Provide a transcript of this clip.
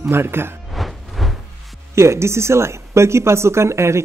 Marca. Ya, di sisi lain, bagi pasukan Erik